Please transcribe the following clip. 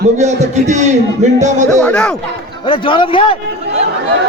बघूया आता किती मिनिटामध्ये. अरे जोरात घे.